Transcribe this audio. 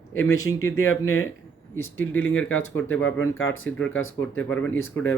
এই মেশিনটি দিয়ে আপনি স্টিল ড্রিলিংয়ের কাজ করতে পারবেন, কাঠ ছিদ্রর কাজ করতে পারবেন, স্ক্রুড্রাইভার।